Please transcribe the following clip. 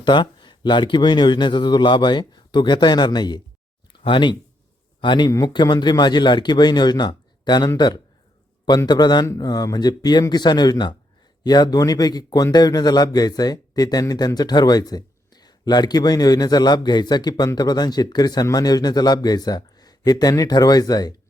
आता लाडकी बहीण योजनेचा जो लाभ आहे तो घेता येणार नाही आहे. आणि मुख्यमंत्री माझी लाडकी बहीण योजना, त्यानंतर पंतप्रधान म्हणजे PM किसान योजना, या दोन्हीपैकी कोणत्या योजनेचा लाभ घ्यायचा आहे ते त्यांनी त्यांचं ठरवायचं आहे. लाडकी बहीण योजनेचा लाभ घ्यायचा की पंतप्रधान शेतकरी सन्मान योजनेचा लाभ घ्यायचा हे त्यांनी ठरवायचं आहे.